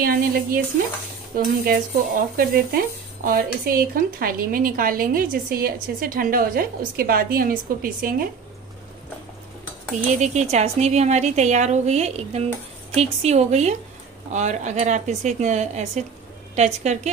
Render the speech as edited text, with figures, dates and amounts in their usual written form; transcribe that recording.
आने लगी है इसमें, तो हम गैस को ऑफ कर देते हैं और इसे एक हम थाली में निकाल लेंगे जिससे ये अच्छे से ठंडा हो जाए। उसके बाद ही हम इसको पीसेंगे। तो ये देखिए चाशनी भी हमारी तैयार हो गई है, एकदम थिक सी हो गई है। और अगर आप इसे ऐसे टच करके।